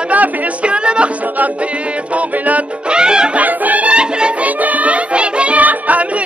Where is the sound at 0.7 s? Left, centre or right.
Right.